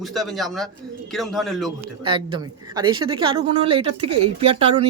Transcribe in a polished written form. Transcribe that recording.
বুঝতে পারবেন যে আমরা কিরম ধরনের লোক হতে পারি। একদমই। আর এসে দেখে আরও মনে হলো এটার থেকে এই পেয়ারটা আরও।